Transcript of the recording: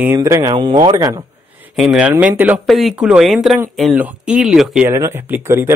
Entran a un órgano. Generalmente los pedículos entran en los íleos, que ya les expliqué ahorita.